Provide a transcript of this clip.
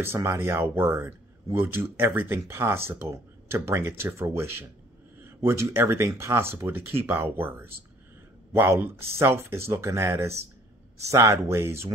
Somebody our word, we'll do everything possible to bring it to fruition. We'll do everything possible to keep our words. While self is looking at us sideways.